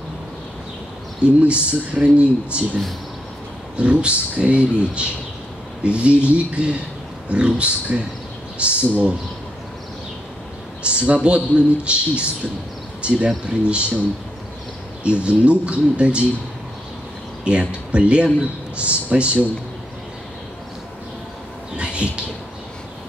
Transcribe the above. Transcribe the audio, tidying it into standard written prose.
И мы сохраним тебя, русская речь, великое русское слово. Свободным и чистым тебя пронесем, и внукам дадим, и от плена спасем навеки.